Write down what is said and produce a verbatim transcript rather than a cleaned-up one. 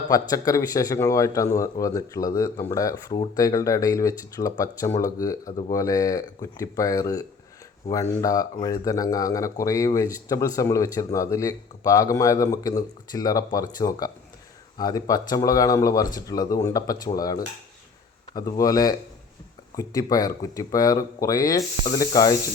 പച്ചക്കറി വിശേഷങ്ങളുമായിട്ടാണ് വ- വന്നിട്ടുള്ളത്. നമ്മുടെ ഫ്രൂട്ട് തൈകളുടെ ഇടയിൽ വെച്ചിട്ടുള്ള പച്ചമുളക്, അതുപോലെ കുറ്റിപ്പയർ, വെണ്ട, വഴുതനങ്ങ, അങ്ങനെ കുറേ വെജിറ്റബിൾസ് നമ്മൾ വെച്ചിരുന്നു. അതിൽ പാകമായത് നമുക്കിന്ന് ചില്ലറ പറിച്ച് നോക്കാം. ആദ്യം പച്ചമുളകാണ് നമ്മൾ പറിച്ചിട്ടുള്ളത്, ഉണ്ടപ്പച്ചമുളകാണ്. അതുപോലെ കുറ്റിപ്പയർ, കുറ്റിപ്പയർ കുറേ അതിൽ കായ്ച്ചു.